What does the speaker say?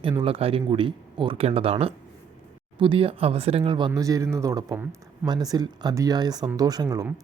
എന്നുള്ള കാര്യം കൂടി ഓർക്കേണ്ടതാണ്. പുതിയ അവസരങ്ങൾ വന്നുചേരുന്നതോടൊപ്പം മനസ്സിൽ അതിയായ സന്തോഷങ്ങളും.